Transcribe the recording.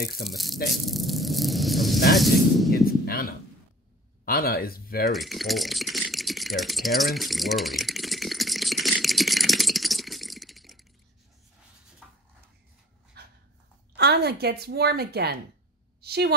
Makes a mistake. Her magic hits Anna. Anna is very cold. Their parents worry. Anna gets warm again. She